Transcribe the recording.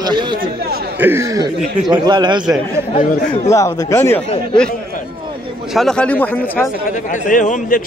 تبارك الله على الحسين، الله يحفظك. هانيه. شحال خالي محمد شحال؟ عطيهم داك.